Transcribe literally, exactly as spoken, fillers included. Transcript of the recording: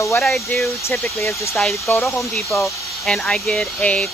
What I do typically is just I go to Home Depot and I get a